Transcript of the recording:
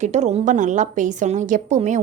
கிட்ட ரொம்ப நல்லா பேசணும், எப்பவுமே.